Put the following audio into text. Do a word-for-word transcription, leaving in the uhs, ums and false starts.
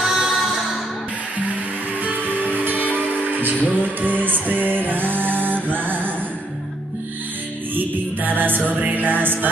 Yo te esperaba y pintaba sobre las